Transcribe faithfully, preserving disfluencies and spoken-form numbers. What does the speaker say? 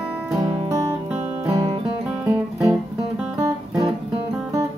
(no speech)